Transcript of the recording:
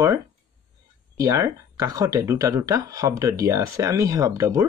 ইয়াৰ কাষতে দুটা দুটা শব্দ দিয়া আছে, আমি সেই শব্দবোৰ।